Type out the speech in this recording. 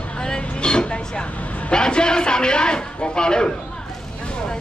来，这个送你来，500了。